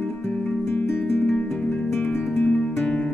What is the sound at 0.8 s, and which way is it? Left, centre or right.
Music, left.